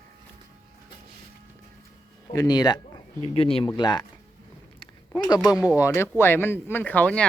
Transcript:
อยู่นี่ละอยู่นี่มึกละ ผมก็เบิ่งบ่ออกเด้ควายมันเขายาว